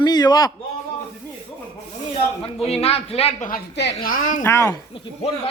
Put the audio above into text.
มีอยู่บ่ บ่ บ่มีดอก มันบ่มีน้ำสิแล่นไปหาสิแตกหยัง อ้าว มันสิพ้นไ